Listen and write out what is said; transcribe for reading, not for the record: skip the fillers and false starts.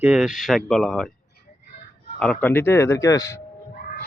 শেখ বলা হয়। আরব কান্ট্রিতে এদেরকে।